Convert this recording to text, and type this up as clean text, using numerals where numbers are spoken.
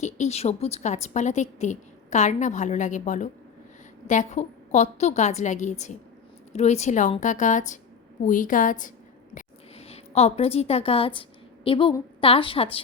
এই সবুজ গাছপালা দেখতে কার না ভালো লাগে বলো? দেখো কত গাছ লাগিয়েছে, রয়েছে লঙ্কা গাছ, পুঁই গাছ, অপরাজিতা গাছ এবং তার সাথে।